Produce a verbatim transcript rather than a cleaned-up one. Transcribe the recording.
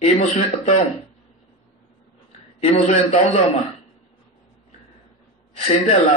အေမွစလင်အတောင်းအေမွစလင်တောင်းဆောင်မှာစင်တက်လာ။